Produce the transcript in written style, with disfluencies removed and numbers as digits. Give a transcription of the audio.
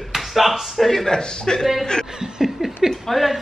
Stop saying that shit.